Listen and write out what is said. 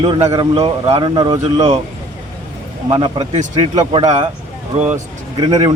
నెల్లూరు నగరంలో రానున్న రోజుల్లో మన ప్రతి స్ట్రీట్లో కూడా గ్రీనరీ.